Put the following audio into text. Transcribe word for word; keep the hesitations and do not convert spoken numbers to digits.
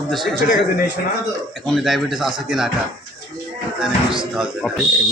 উদ্দেশ্যে এসেছি। এখন ডায়াবেটিস আছে কিনা এটা জানে নিশ্চিত হওয়ার জন্য।